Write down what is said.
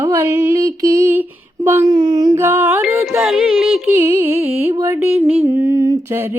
వల్లికి బంగారు తల్లికి వడినించరే.